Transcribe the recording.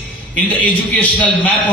in the educational map.